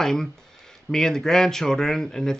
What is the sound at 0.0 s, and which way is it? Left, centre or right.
Speech, centre.